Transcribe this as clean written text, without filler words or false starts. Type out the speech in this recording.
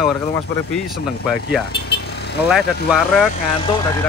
Ketemu Mas Prebi seneng bahagia. Ngeleh dadi wareg, ngantuk dadi.